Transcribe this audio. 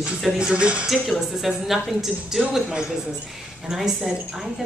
She said, these are ridiculous. This has nothing to do with my business. And I said, I have